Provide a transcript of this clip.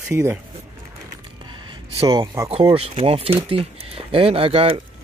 Either. So of course 150, and I got